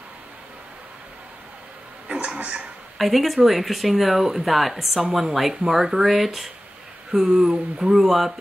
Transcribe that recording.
Intimacy. I think it's really interesting though that someone like Margaret, who grew up